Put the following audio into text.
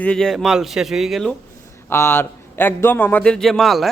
যে মাল শেষ হয়ে গেল। আর একদম আমাদের যে মাল,